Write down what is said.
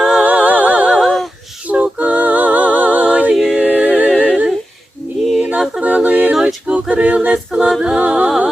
Шукає, ні на хвилиночку крил не складає.